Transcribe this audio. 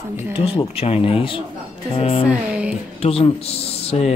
It does look Chinese. Does it say? It doesn't say.